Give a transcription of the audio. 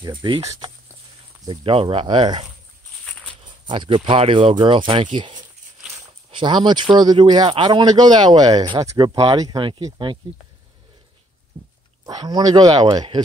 You beast. Big dog right there. That's a good potty, little girl. Thank you. So how much further do we have? I don't want to go that way. That's a good potty. Thank you. Thank you. I don't want to go that way.